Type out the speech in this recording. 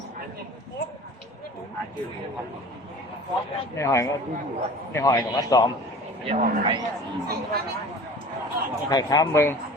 ในหอยก็มาตอม ไข่ค้ามเมือง